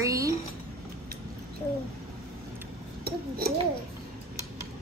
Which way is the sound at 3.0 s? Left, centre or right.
Right.